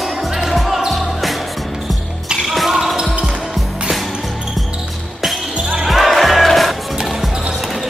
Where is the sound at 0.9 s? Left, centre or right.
Centre.